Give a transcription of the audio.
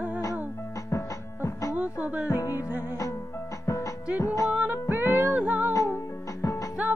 A fool for believing. Didn't wanna be alone. Thought